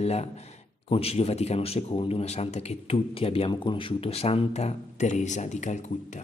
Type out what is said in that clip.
Concilio Vaticano II, una santa che tutti abbiamo conosciuto, Santa Teresa di Calcutta.